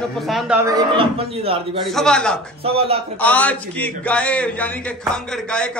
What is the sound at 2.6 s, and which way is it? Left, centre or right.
Speech, centre.